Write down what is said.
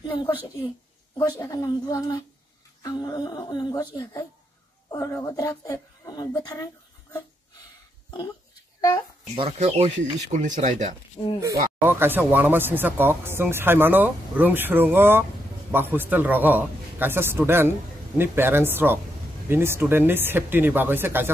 Nwng gosidi, gosiya khe nwng bujaknai. Ang nwng gosiya khe oro rogo drugs chai butharnai rok. Borok khe o school ni chwrai da? O kaisa uanama singsa kok, chwng sai mano rwng swrwngo ba hostel rogo kaisa student ni parents rok bini student ni safety ni bagwi se kaisa.